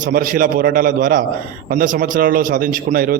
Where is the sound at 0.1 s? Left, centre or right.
Right.